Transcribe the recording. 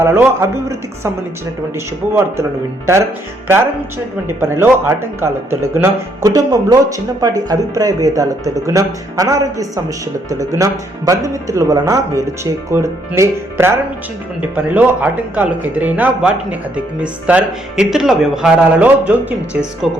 అభివృద్ధికి సంబంధించినటువంటి శుభవార్తలను వింటారు. ప్రారంభించినటువంటి పనిలో ఆటంకాలు తొలగున, కుటుంబంలో చిన్నపాటి అభిప్రాయ భేదాలు తొలగున, అనారోగ్య సమస్యలు తొలగున, బంధుమిత్రుల వలన మేలు చేకూరుతుంది. ప్రారంభించినటువంటి పనిలో ఆటంకాలు ఎదురైనా వాటిని అధిగమిస్తారు. ఇతరుల వ్యవహారాలలో జోక్యం చేసుకోక.